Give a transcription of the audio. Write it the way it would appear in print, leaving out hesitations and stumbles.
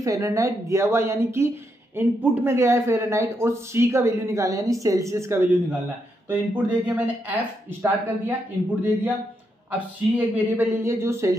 Fahrenheit दिया हुआ, यानी कि इनपुट में गया है फ़ारेनहाइट, और सी का वैल्यू निकालना है, यानी सेल्सियस का वैल्यू निकालना है। तो इनपुट दे दिया मैंने, एफ स्टार्ट कर दिया, इनपुट दे दिया। अब सी एक वेरिएबल ले लिया जो।